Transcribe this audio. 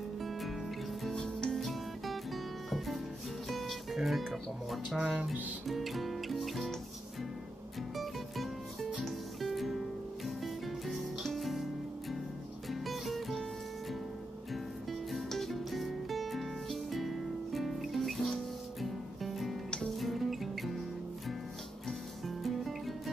Okay, a couple more times.